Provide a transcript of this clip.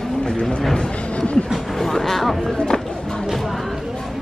ขอยืมบ้าง หมอแล้ว